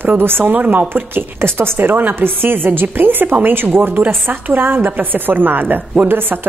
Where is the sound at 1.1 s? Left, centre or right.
Right.